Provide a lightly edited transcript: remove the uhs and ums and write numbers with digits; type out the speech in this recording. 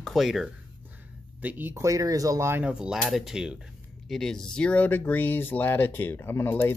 Equator. The equator is a line of latitude. It is 0 degrees latitude. I'm going to lay